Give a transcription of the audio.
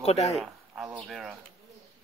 ก็ได้ Aloe vera.